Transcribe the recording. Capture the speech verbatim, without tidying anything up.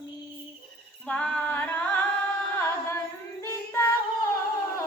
वारा गंधित.